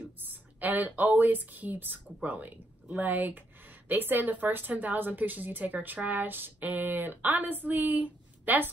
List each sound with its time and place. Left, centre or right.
0.3 s a woman's voice: right